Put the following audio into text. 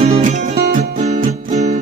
(no speech)